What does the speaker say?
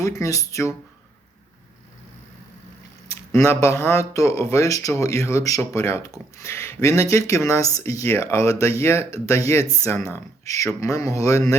Сутністю набагато вищого і глибшого порядку. Він не тільки в нас є, але дається нам, щоб ми могли ним.